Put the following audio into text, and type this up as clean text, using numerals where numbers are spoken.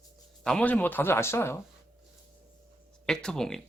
나머지 뭐 다들 아시잖아요. 액트 봉인.